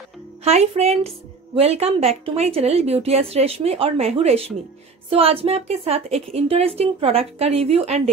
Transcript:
Hi friends, welcome back to my channel Beauteous Reshmi और मैं हूँ रेशमी। सो आज मैं आपके साथ एक इंटरेस्टिंग प्रोडक्ट का रिव्यू एंड